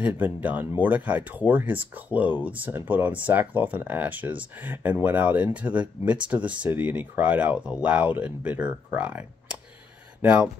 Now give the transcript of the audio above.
Had been done, Mordecai tore his clothes and put on sackcloth and ashes and went out into the midst of the city, and he cried out with a loud and bitter cry. Now,